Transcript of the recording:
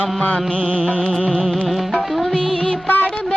مانی۔ توں وی پڑھ۔